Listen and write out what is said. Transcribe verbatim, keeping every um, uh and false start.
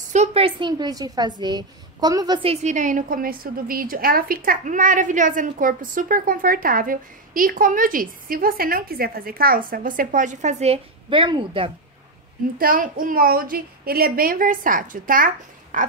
Super simples de fazer. Como vocês viram aí no começo do vídeo, ela fica maravilhosa no corpo, super confortável. E como eu disse, se você não quiser fazer calça, você pode fazer bermuda. Então, o molde, ele é bem versátil, tá?